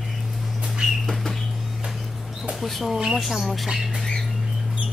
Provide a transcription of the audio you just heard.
服装もしゃもしゃ。